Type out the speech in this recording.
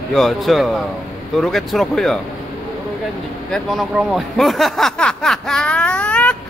Yo aja. Turu ket Surabaya. Turu ket Wonokromo.